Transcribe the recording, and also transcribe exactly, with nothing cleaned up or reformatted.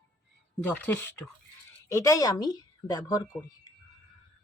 যথেষ্ট। এটাই আমি ব্যবহার করি।